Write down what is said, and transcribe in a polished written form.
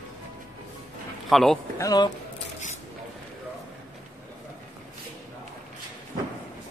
Halo. Hello.